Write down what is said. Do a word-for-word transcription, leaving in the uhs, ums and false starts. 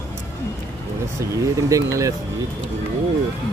โอ้โหสีเด้งๆนั่นเลยสีโอ้โห